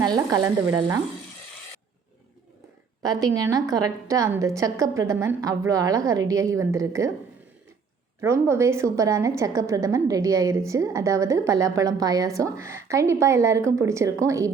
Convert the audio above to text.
நல்லா கலந்து விடலாம். பார்த்திங்கன்னா கரெக்டாக அந்த சக்க பிரதமன் அவ்வளோ அழகாக ரெடியாகி வந்திருக்கு. ரொம்பவே சூப்பரான சக்க பிரதமன் ரெடி ஆயிருச்சு. அதாவது பலாப்பழம் பாயாசம் கண்டிப்பாக எல்லாருக்கும் பிடிச்சிருக்கும்.